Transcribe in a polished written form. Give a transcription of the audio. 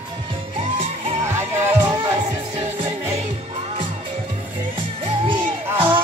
I got all my sisters with me. We are.